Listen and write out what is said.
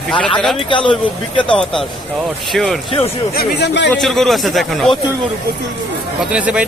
আর আগামীকাল হইব বিক্রেতা হতাশ। ও sure. Sure sure. প্রচুর গরু আছে তো এখনো। প্রচুর গরু, প্রচুর গরু। কত নিয়েছে ভাই?